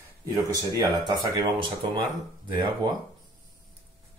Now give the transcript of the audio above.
Y lo que sería la taza que vamos a tomar de agua.